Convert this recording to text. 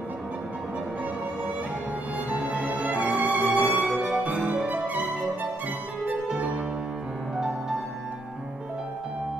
(no speech)